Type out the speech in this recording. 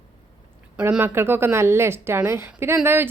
ഇവിടെ മക്കൾക്കൊക്കെ നല്ല ഇഷ്ടമാണ്. പിന്നെ എന്താ.